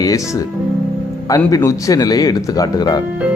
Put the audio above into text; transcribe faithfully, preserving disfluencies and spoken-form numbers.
இயேசு அன்பின் உச்ச நிலையை எடுத்து காட்டுகிறார்.